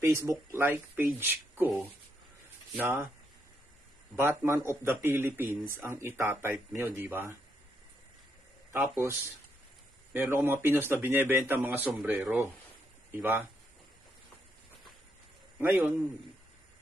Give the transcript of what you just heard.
Facebook like page ko na Batman of the Philippines ang itatype niyo, di ba? Tapos, meron akong mga pinos na binebenta mga sombrero, di ba? Ngayon,